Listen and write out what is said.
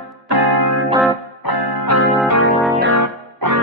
(no speech)